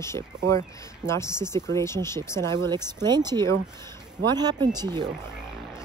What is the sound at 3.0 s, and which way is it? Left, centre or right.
Speech, centre.